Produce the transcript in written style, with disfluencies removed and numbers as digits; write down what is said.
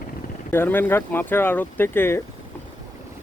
চেয়ারম্যানঘাট মাছের আড়ত থেকে।